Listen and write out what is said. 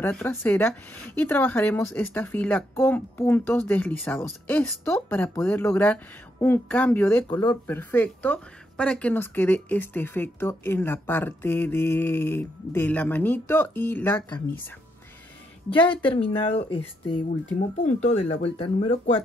Trasera y trabajaremos esta fila con puntos deslizados. Esto para poder lograr un cambio de color perfecto para que nos quede este efecto en la parte de la manito y la camisa. Ya he terminado este último punto de la vuelta número 4.